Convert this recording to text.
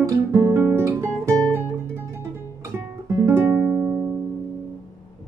(no speech)